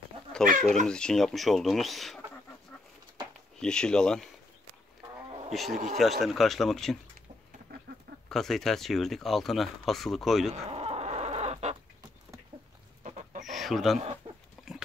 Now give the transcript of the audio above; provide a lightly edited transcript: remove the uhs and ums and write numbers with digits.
Tavuklarımız için yapmış olduğumuz yeşil alan. Yeşillik ihtiyaçlarını karşılamak için kasayı ters çevirdik. Altına hasılı koyduk. Şuradan.